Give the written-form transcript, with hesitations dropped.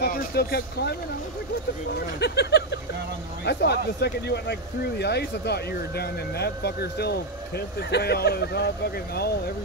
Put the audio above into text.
Fucker still kept climbing. I was like, what the fuck? I thought the second you went like through the ice, I thought you were done, and that fucker still pissed its way all over the top, fucking all every.